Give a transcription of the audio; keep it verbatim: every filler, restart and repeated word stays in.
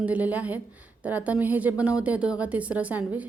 दिलेले आहेत. तर आता मी हे जे बनवते तो बघा तिसरं सँडविच.